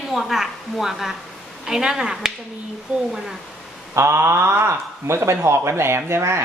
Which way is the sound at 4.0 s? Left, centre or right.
Right.